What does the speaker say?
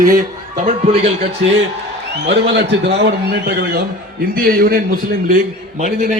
தமிழ் புலிகள் கட்சி, மறுமலர்ச்சி திராவிட முன்னேற்ற கழகம், இந்திய யூனியன் முஸ்லீம் லீக், மனிதநேய.